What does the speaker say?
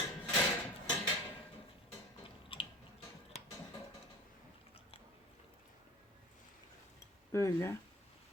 Böyle.